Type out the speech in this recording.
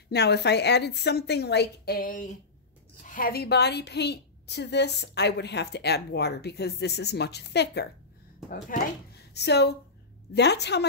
Now, if I added something like a heavy body paint to this, I would have to add water because this is much thicker. Okay, so that's how my